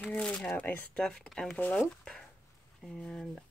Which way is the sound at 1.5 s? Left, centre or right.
Left.